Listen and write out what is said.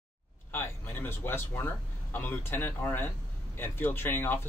Hi, my name is Wes Werner. I'm a Lieutenant RN and Field Training Officer.